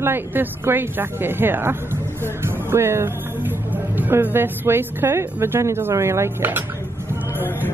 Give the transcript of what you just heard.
Like this grey jacket here with this waistcoat, but Jenny doesn't really like it.